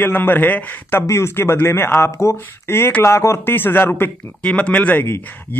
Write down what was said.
Number है तब भी उसके बदले में आपको 1,30,000 रुपए कीमत मिल जाएगी।